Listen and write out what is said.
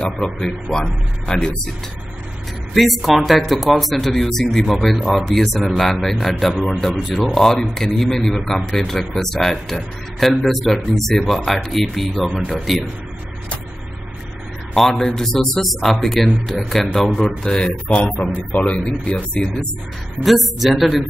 Appropriate one and use it. Please contact the call center using the mobile or BSNL landline at 1100, or you can email your complaint request at helpdesk.meeseva@apgovernment.in. Online resources: applicant can download the form from the following link. We have seen this. This general